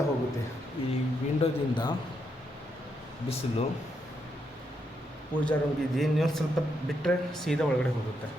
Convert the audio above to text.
ಹೋಗುತ್ತೆ ಈ ವಿಂಡೋದಿಂದ ಬಿಸಿಲು. ಪೂಜಾ ರೂಮ್ಗೆ ಇದೇನು ಸ್ವಲ್ಪ ಬಿಟ್ಟರೆ ಸೀದಾ ಒಳಗಡೆ ಹೋಗುತ್ತೆ.